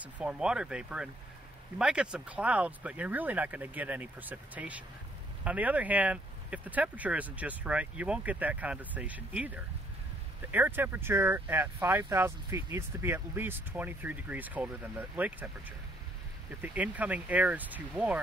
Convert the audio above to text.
And form water vapor, and you might get some clouds, but you're really not going to get any precipitation. On the other hand, if the temperature isn't just right, you won't get that condensation either. The air temperature at 5,000 feet needs to be at least 23 degrees colder than the lake temperature. If the incoming air is too warm,